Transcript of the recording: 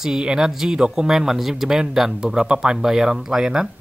energi, dokumen, manajemen, dan beberapa pembayaran layanan.